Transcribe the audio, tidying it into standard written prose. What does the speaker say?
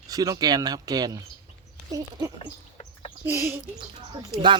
ชื่อน้องแกนนะครับ แกน ด้าน